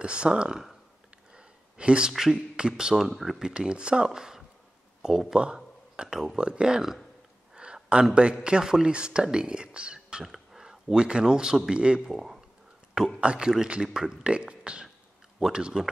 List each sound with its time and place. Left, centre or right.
0.0 s speech: right
1.3 s a sound: centre
2.3 s speech: centre
3.0 s speech: centre
3.5 s speech: centre
7.5 s a sound: centre
8.1 s speech: right